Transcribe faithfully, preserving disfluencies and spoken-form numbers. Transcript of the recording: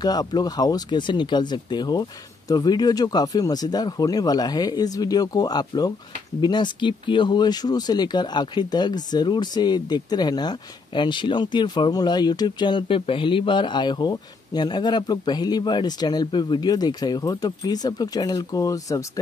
का आप लोग हाउस कैसे निकाल सकते हो। तो वीडियो जो काफ़ी मज़ेदार होने वाला है, इस वीडियो को आप लोग बिना स्किप किए हुए शुरू से लेकर आखिरी तक ज़रूर से देखते रहना। एंड शिलोंग तीर formula YouTube channel पे पहली बार आए हो एंड अगर आप लोग पहली बार इस चैनल पे वीडियो देख रहे हो तो प्लीज़ आप लोग चैनल को सब्सक्राइब।